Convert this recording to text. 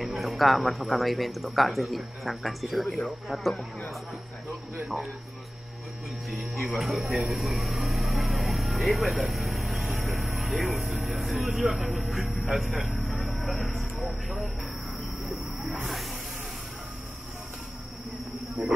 とか、まあ、他のイベントとか、ぜひ参加していただければと思います。